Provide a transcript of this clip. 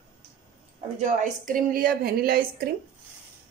अभी जो आइसक्रीम लिया, vanilla ice cream.